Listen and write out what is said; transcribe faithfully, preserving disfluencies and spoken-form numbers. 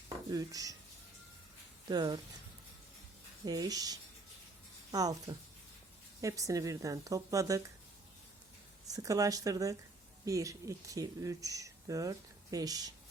üç, dört, beş, altı. Hepsini birden topladık. Sıkılaştırdık. bir, iki, üç, dört, beş.